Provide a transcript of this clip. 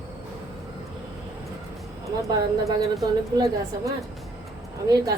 আমার বারান্দা বাগানে তো অনেকগুলো গাছ আমার, আমি গাছ।